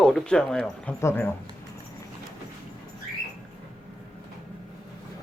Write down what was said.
어렵지 않아요. 간단해요.